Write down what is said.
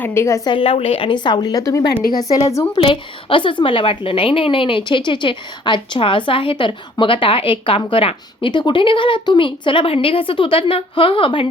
भांडी घासायला लावले आणि सावलीला तुम्ही भांडी घासायला झुंपले असंच मला वाटलं. नाही नाही नाही नाही, छे छे छे. अच्छा असं आहे तर मग आता एक काम करा, इथे कुठे निघालात तुम्ही? चला, भांडी घासत होतात ना? हां हां, भांडी.